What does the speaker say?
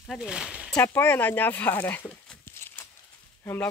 Cadê? Se apoia na vara. Vamos lá.